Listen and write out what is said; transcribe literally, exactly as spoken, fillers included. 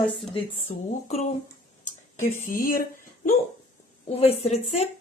Сюди цукру, кефір. Ну, увесь рецепт.